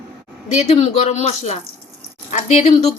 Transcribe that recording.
দিয়ে দিম গরম মশলা, আর দিয়ে দিম।